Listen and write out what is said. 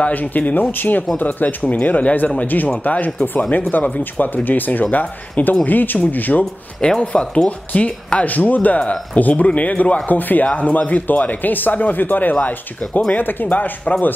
Que ele não tinha contra o Atlético Mineiro, aliás, era uma desvantagem, porque o Flamengo estava 24 dias sem jogar, então o ritmo de jogo é um fator que ajuda o rubro-negro a confiar numa vitória. Quem sabe uma vitória elástica? Comenta aqui embaixo para você.